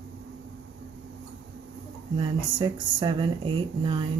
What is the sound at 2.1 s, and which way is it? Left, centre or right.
Speech, centre.